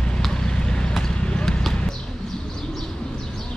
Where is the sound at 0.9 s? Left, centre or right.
Centre.